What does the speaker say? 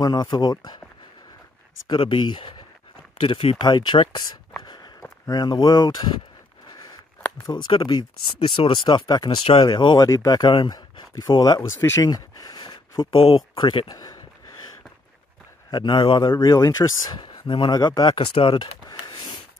And I thought it's got to be, did a few paid treks around the world. I thought it's got to be this sort of stuff back in Australia. All I did back home before that was fishing, football, cricket. Had no other real interests. And then when I got back, I started